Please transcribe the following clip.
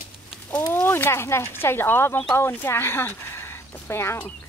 អូយណែណែខ្ចីល្អបងប្អូនចាតពាំង។